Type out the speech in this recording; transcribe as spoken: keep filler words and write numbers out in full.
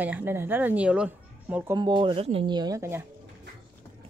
Đây này, rất là nhiều luôn. Một combo là rất là nhiều nhé cả nhà.